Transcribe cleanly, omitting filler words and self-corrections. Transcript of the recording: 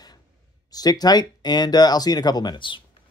Stick tight, and I'll see you in a couple minutes.